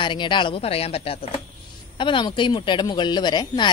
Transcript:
നാരങ്ങയുടെ അളവ് പറയാൻ പറ്റാത്തത്. അപ്പോൾ നമുക്ക് ഈ മുട്ടയുടെ മുകളിൽ വരെ.